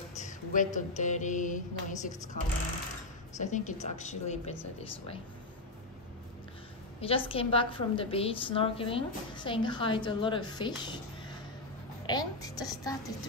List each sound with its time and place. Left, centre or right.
0.2 s a sound: left
7.0 s a woman's voice: centre
12.1 s a woman's voice: centre